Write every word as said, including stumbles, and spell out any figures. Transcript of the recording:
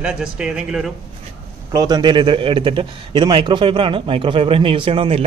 Just ഏതെങ്കിലും ഒരു cloth എന്തെങ്കിലും ഇത് എടുത്തിട്ട്, ഇത് മൈക്രോ ഫൈബറാണ്, മൈക്രോ ഫൈബർ തന്നെ യൂസ് ചെയ്യണമെന്നില്ല.